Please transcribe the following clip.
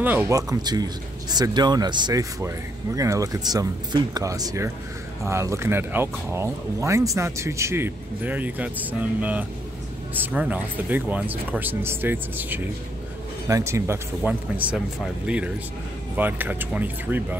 Hello, welcome to Sedona Safeway. We're going to look at some food costs here. Looking at alcohol. Wine's not too cheap. There you got some Smirnoff, the big ones. Of course, in the States it's cheap. 19 bucks for 1.75 liters. Vodka, 23 bucks.